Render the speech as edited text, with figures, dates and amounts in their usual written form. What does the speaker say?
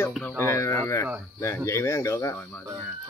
Nè, nè, nè, vậy mới ăn được á. Rồi mời cả nhà.